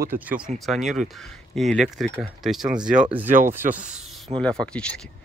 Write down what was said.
Все функционирует, и электрика. То есть он сделал все с нуля фактически.